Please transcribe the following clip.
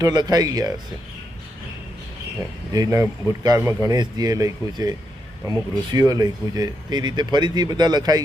લખાઈ ગયા હશે. જેના ભૂતકાળમાં ગણેશજીએ લખ્યું છે, અમુક ઋષિઓએ લખ્યું છે, તે રીતે ફરીથી બધા લખાઈ.